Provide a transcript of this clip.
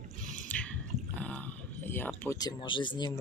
Я потім, може, зніму.